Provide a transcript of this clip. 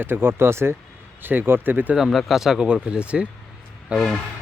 একটা গর্ত আছে, সেই গর্তের ভিতরে আমরা কাঁচা গোবর ফেলেছি এবং।